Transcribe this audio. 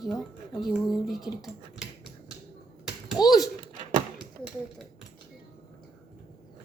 여기요. 여기 우리 캐릭터. 오씨! 두두두.